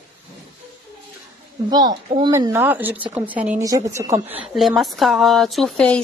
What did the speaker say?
Bon، ومنا جبت لكم ثاني، جبت لكم les mascaras Too Faced.